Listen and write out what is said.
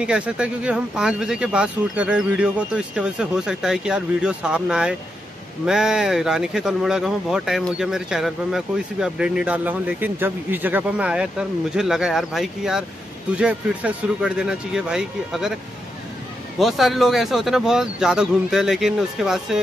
नहीं कह सकता क्योंकि हम 5 बजे के बाद शूट कर रहे हैं वीडियो को, तो इसकी वजह से हो सकता है कि यार वीडियो साफ ना आए। मैं रानीखेत अल्मोड़ा का हूँ, बहुत टाइम हो गया मेरे चैनल पर मैं कोई सी भी अपडेट नहीं डाल रहा हूँ, लेकिन जब इस जगह पर मैं आया तब मुझे लगा यार भाई कि यार तुझे फिर से शुरू कर देना चाहिए भाई, कि अगर बहुत सारे लोग ऐसे होते हैं ना बहुत ज़्यादा घूमते हैं, लेकिन उसके बाद से।